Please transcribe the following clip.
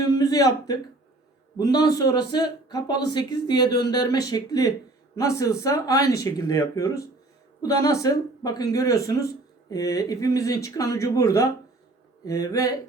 Düğümümüzü yaptık. Bundan sonrası kapalı 8 diye döndürme şekli nasılsa aynı şekilde yapıyoruz. Bu da nasıl? Bakın görüyorsunuz. İpimizin çıkan ucu burada. Ve